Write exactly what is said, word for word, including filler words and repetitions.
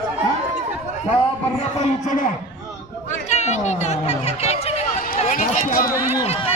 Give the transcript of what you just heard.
ಹಾ? ಬಾ, ಬರ್ರಪ್ಪ ಈಚೆಗೆ. ಆ, ಜಾಸ್ತಿ ಆಡ್ಬೇಡಿ ನೀವು.